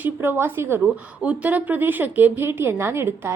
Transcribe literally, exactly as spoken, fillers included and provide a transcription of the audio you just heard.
ಪ್ರವಾಸಿಗರು ಉತ್ತರ ಪ್ರದೇಶಕ್ಕೆ ಭೇಟಿಯನ್ನ ನೀಡುತ್ತಾರೆ.